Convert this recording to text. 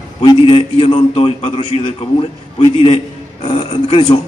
Puoi dire io non do il patrocinio del comune, puoi dire, che ne so,